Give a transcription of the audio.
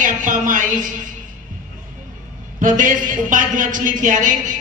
આપવામાં આવી છે પ્રદેશ ઉપાધ્યક્ષની, ત્યારે.